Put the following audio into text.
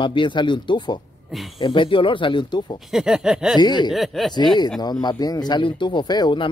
Más bien sale un tufo. En vez de olor sale un tufo. Sí, sí, no, más bien sale un tufo feo, una